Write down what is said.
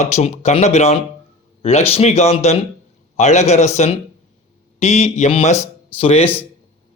மற்றும் Kannapiran, Lakshmikanthan, Alagarasan, TMS Suresh.